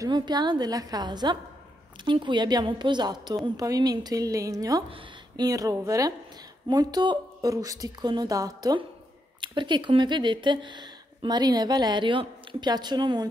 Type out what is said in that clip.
Primo piano della casa in cui abbiamo posato un pavimento in legno in rovere molto rustico, nodato, perché come vedete Marina e Valerio piacciono molto.